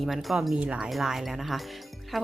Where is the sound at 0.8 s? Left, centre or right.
Centre.